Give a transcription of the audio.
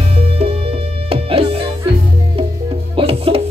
Es.